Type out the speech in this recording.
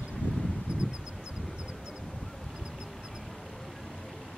(no speech)